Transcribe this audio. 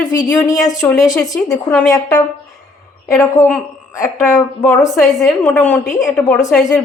Video নিয়ে আজ চলে এসেছি। দেখুন, আমি একটা এরকম একটা বড় সাইজের, মোটামুটি একটা বড় সাইজের।